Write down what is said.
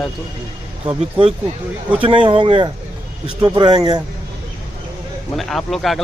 तो अभी कोई कुछ नहीं होंगे, स्टॉप रहेंगे। माने आप लोग का।